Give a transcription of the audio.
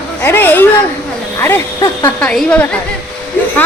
আরে এইভাবে, আরে এইভাবে।